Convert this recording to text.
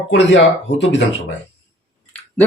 করে দেওয়া হতো বিধানসভায়।